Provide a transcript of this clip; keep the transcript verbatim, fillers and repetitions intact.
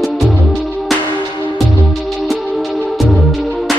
(no speech)